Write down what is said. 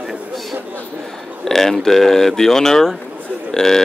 And the owner,